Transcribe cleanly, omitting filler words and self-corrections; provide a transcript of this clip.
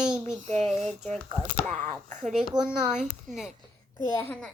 입이 되어줄 것이다. 그리고 너희는 그의 하나.